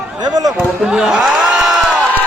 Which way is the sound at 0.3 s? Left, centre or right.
Right.